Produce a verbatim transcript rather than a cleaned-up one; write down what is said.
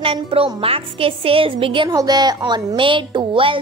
Nine Pro Max के sales begin हो गए on May twelfth.